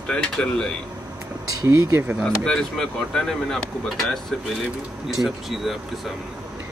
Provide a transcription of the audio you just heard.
Style चल रही है। ठीक है फैजान भाई। इसमें कॉटन है, मैंने आपको बताया इससे पहले भी, ये सब चीज़ें आपके सामने।